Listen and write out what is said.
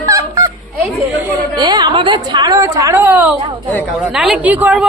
এ আমাদের ছাড়ো ছাড়ো, নালে কি করবো?